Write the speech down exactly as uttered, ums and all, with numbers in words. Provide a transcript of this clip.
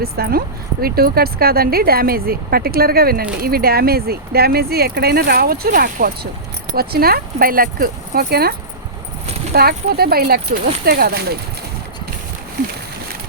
చూపిస్తాను. ఇవి two cuts కాదండి, డ్యామేజీ. పర్టికులర్గా వినండి, ఇవి డ్యామేజీ. డ్యామేజీ ఎక్కడైనా రావచ్చు, రాకపోవచ్చు. వచ్చినా బై లక్, ఓకేనా? రాకపోతే బై లక్, వస్తే కాదండి.